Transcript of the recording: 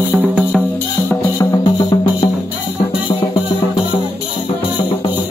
(no speech)